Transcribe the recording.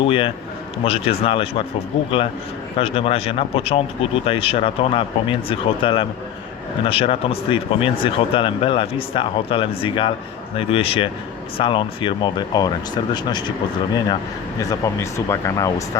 To możecie znaleźć łatwo w Google. W każdym razie na początku tutaj Sheratona, pomiędzy hotelem, na Sheraton Street, pomiędzy hotelem Bella Vista a hotelem Zigal znajduje się salon firmowy Orange. Serdeczności pozdrowienia. Nie zapomnij suba kanału.